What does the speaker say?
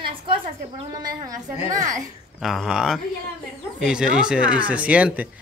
Las cosas que por eso no me dejan hacer nada. Ajá. Y se siente.